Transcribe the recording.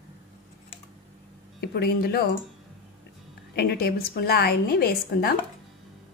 ఇప్పుడు ఇందులో 2 టేబుల్ స్పూన్ల ఆయిల్ని వేసుకుందాం.